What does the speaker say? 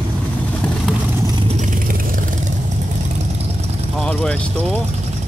Hardware store.